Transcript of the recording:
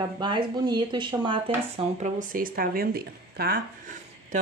Mais bonito e chamar a atenção pra você estar vendendo, tá?